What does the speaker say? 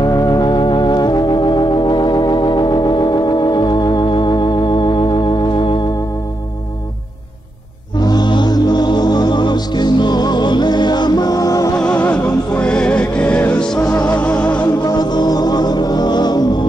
A los que no le amaron fue que el Salvador amó.